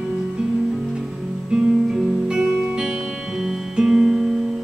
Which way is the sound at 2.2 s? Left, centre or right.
Centre.